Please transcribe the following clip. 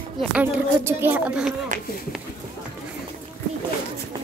ये एंटर कर चुके हैं अब हम।